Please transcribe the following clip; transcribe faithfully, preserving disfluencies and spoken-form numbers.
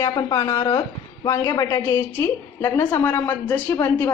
आपण पाहणार आहोत वांग्या बटाट्याची लग्न समारंभात जशी बनती.